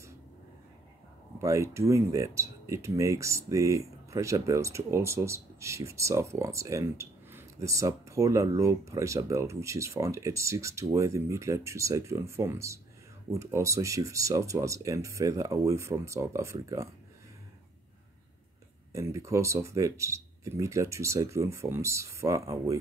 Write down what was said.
By doing that, it makes the pressure belts to also shift southwards, and the subpolar low pressure belt, which is found at 60 where the mid-latitude cyclone forms, would also shift southwards and further away from South Africa. And because of that, the mid-latitude cyclone forms far away